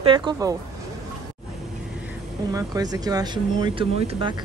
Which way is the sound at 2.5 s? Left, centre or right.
Centre.